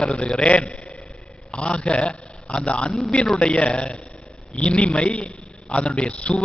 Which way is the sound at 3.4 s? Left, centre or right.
Left.